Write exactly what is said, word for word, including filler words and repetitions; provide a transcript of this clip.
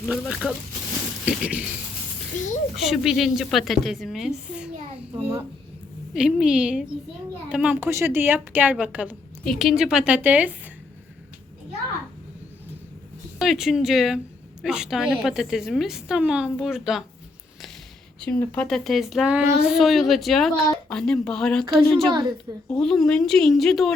Dur bakalım. Şu birinci patatesimiz. Ama Emir. Tamam, koş hadi yap gel bakalım. İkinci patates. Ya. Üçüncü. Üç tane patatesimiz tamam burada. Şimdi patatesler soyulacak. Annem baharattan önce... Oğlum önce ince doğru.